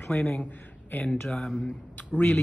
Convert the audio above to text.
Planning and really.